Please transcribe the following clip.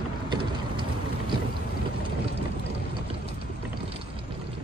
(no speech)